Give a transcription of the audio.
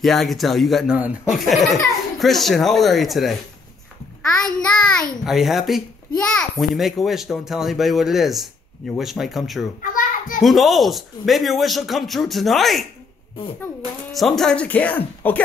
Yeah, I can tell. You got none. Okay. Christian, how old are you today? I'm 9. Are you happy? Yes. When you make a wish, don't tell anybody what it is. Your wish might come true. Who knows? Maybe your wish will come true tonight. No way. Sometimes it can. Okay.